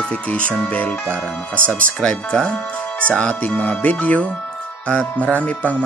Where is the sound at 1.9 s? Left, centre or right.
Centre.